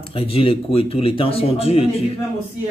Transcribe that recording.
Réduire les coûts et tout, les temps sont durs. On évite même aussi.